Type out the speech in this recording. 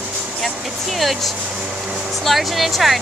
Yep, it's huge. It's large and in charge.